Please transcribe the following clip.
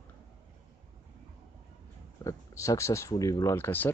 Successfully ብሏል ከስር።